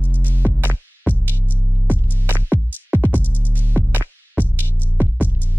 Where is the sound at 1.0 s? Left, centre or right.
Right.